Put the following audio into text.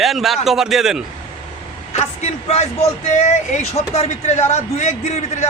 দেন ভাই, একটা অফার দিয়ে দেন। আস্কিন প্রাইস বলতে এই সপ্তাহের ভিতরে যারা দুই এক দিনের ভিতরে যারা।